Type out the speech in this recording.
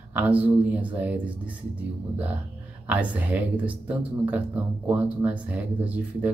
A Azul Linhas Aéreas decidiu mudar as regras tanto no cartão quanto nas regras de fidelidade.